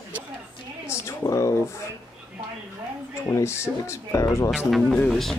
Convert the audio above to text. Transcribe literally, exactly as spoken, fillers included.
It's twelve twenty-six. Bauer's watching the news.